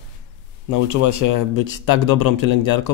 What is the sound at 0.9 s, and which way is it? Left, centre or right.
Speech, left.